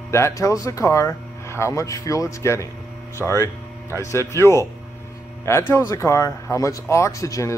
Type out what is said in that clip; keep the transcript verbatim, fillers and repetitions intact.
That tells the car how much fuel it's getting. Sorry, I said fuel. That tells the car how much oxygen is.